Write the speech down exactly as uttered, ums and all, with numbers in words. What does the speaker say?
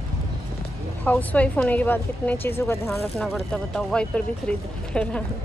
House wife होने के बाद कितने चीज़ों का ध्यान रखना पड़ता है बताओ। वाइपर भी खरीदना पड़ रहा है।